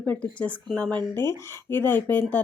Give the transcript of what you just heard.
పెట్టించేసుకున్నామండి. ఇది అయిపోయిన.